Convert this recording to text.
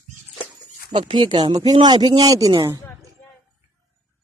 บักพริกอะบักพริกน้อยพริกใหญ่ติเนี่ย